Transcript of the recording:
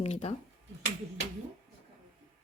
입니다.